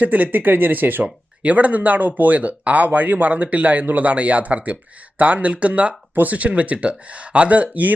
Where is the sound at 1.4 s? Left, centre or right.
Right.